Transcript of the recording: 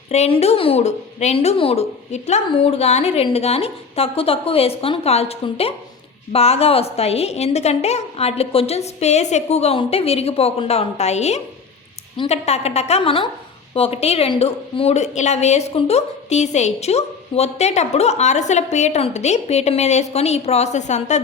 2 3 2 3 ఇట్లా 3 కానీ 2 కానీ తక్కువ తక్కువ వేసుకొని కాల్చుకుంటే బాగా వస్తాయి. ఎందుకంటే వాటికి కొంచెం స్పేస్ ఎక్కువగా ఉంటే విరిగిపోకుండా ఉంటాయి. ఇంకా టకటక మనం 1 2 3 ఇలా వేసుకుంటూ తీసేయచ్చు. ఒత్తేటప్పుడు అరసల పీట ఉంటుంది, పీట మీద వేసుకొని ఈ ప్రాసెస్ అంతా.